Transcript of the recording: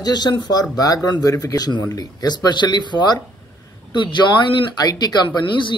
Suggestion for background verification only, especially for to join in IT companies.